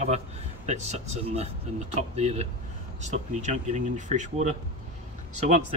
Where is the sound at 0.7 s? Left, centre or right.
Right.